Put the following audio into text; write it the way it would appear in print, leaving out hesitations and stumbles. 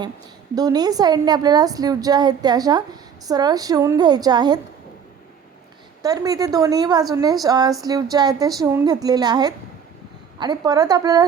दोन्ही साईडने आपल्याला स्लीव जे आहेत ते अशा सरळ शिवून घ्यायच्या आहेत. तर मी इथे दोन्ही बाजूने स्लीव जे आहेत ते शिवून घेतलेले आहेत आणि परत आपल्याला.